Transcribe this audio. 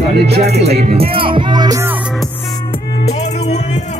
Ejaculating.